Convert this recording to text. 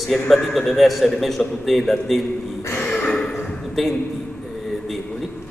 Si è ribadito deve essere messo a tutela degli utenti deboli.